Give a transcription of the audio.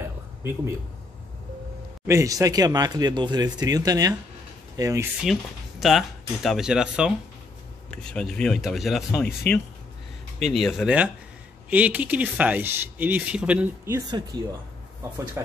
Ela. Vem comigo. Bem, gente, isso aqui é a máquina Lenovo 330, né? É um i5, tá? De oitava geração. Vocês podem ver, oitava geração, i5. Beleza, né? E o que que ele faz? Ele fica fazendo isso aqui, ó. Uma fonte.